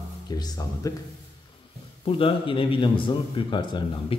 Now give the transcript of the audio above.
giriş sağladık. Burada yine villamızın büyük artılarından bir